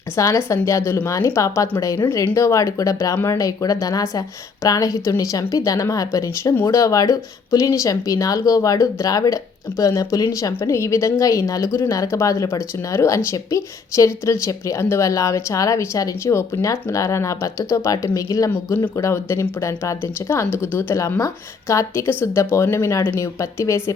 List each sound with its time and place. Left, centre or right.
0.2 s a woman's voice: left
10.6 s a woman's voice: left
19.1 s a woman's voice: left